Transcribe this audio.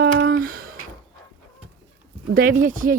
9.